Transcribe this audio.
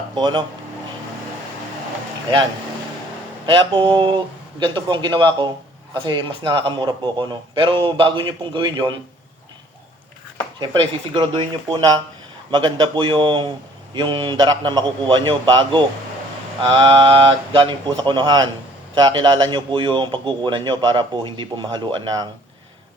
Po, no? Ayan. Kaya po, ganito po ang ginawa ko kasi mas nakakamura po ako, no? Pero bago nyo pong gawin yon, siyempre sisiguraduhin nyo po na maganda po yung darak na makukuha nyo bago at galing po sa kunuhan. Tsaka kilala nyo po yung pagkukunan nyo para po hindi po mahaluan ng